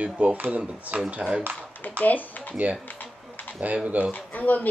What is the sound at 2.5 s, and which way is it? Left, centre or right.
Speech, right.